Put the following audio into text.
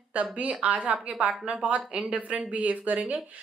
तब भी आज आपके पार्टनर बहुत इनडिफरेंट बिहेव करेंगे।